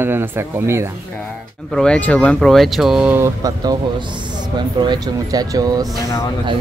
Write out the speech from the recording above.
De nuestra comida. Buen provecho, patojos. Buen provecho, muchachos. Buena onda.